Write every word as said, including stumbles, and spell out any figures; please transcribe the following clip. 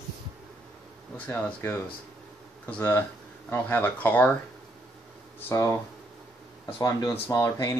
We'll see how this goes. 'Cause uh, I don't have a car, so that's why I'm doing smaller paintings.